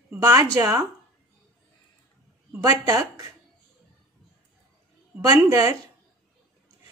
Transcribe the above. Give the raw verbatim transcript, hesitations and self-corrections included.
बाजा, बतख, बंदर।